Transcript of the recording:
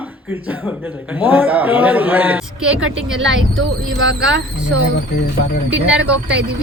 Cake cutting ಎಲ್ಲ ಆಯ್ತು. ಇವಾಗ ಸೊ ಡಿನ್ನರ್ಗೆ ಹೋಗ್ತಾ ಇದೀವಿ.